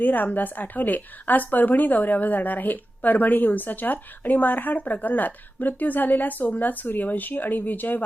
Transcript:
रामदास आठवले आज परभणी दौऱ्यावर जाणार आहे. परभणी हिंसाचार आणि मारहाण प्रकरणात मृत्यू झालेल्या सोमनाथ सूर्यवंशी आणि विजय.